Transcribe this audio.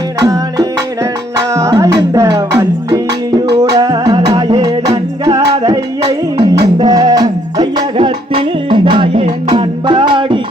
நானே நன்னா. இந்த வள்ளியூரதாயே தங்காதையை இந்த வையகத்தில் தாயே நான் பாடி.